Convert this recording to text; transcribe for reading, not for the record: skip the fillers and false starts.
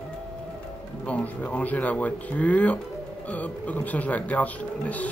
Bon, je vais ranger la voiture. Hop, comme ça, je la garde, je la laisse.